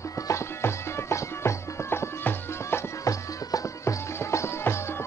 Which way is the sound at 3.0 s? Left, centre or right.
Left.